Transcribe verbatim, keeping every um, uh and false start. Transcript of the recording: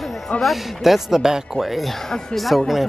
Oh, that's, that's the back way. So we're gonna have